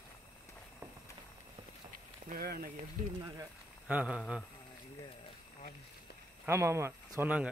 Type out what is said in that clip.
எனக்கு எப்படி இருந்தாங்க? ஆ ஆ ஆ எங்கள் ஆமாம் ஆமாம் சொன்னாங்க.